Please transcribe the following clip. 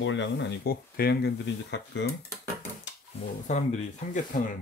먹을 양은 아니고 대형견들이 이제 가끔 뭐 사람들이 삼계탕을.